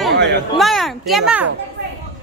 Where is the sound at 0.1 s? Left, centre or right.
Right.